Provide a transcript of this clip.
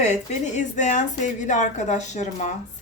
Evet, beni izleyen sevgili arkadaşlarıma,